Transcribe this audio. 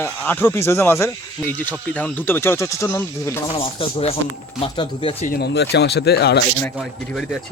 18 piece হয়েছে মাছের। এই যে সব পিস এখন ধুতে হবে। চলো চলো চলো নন্দ ধুতে ফেলো। আমরা মাছটা ধরে এখন মাছটা ধুতে যাচ্ছি। এই যে নন্দ যাচ্ছে আমার সাথে, আর এখানে আমার জেঠি বাড়িতে যাচ্ছি।